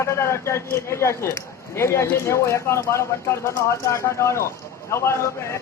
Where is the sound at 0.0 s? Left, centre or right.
Left.